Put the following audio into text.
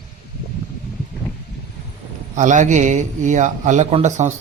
అలాగే ఈ అల్లకొండ.